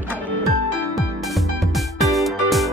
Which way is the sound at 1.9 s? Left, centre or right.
Centre.